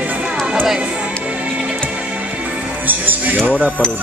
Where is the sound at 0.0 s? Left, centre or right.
Right.